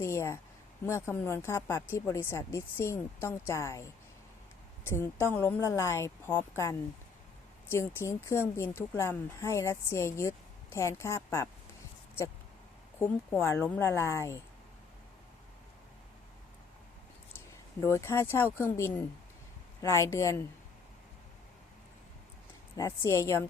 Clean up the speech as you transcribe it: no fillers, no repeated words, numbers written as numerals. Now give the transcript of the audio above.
ซีย เมื่อคำนวณค่าปรับที่บริษัทลิสซิ่งต้องจ่าย ถึงต้องล้มละลายพร้อมกัน จึงทิ้งเครื่องบินทุกลำให้รัสเซียยึดแทนค่าปรับจะคุ้มกว่าล้มละลาย โดยค่าเช่าเครื่องบินรายเดือน รัสเซียยอม